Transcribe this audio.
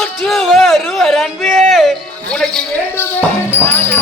வருவர் அன்பே உனக்கு வேண்டுமே.